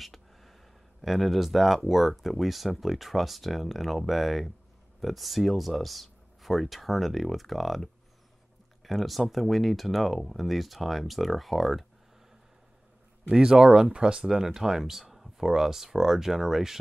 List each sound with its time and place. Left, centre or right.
0.0 s a sound: centre
1.0 s speech: centre
13.3 s speech: centre